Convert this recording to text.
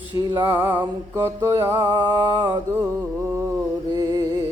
পুষিলাম কত আদরে।